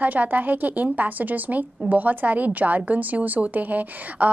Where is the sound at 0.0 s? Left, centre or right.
Right.